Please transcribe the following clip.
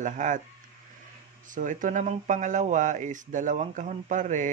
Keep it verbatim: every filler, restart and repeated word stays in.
Lahat. So ito namang pangalawa is dalawang kahon pa rin.